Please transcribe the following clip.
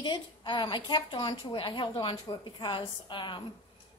I kept on to it. I held on to it because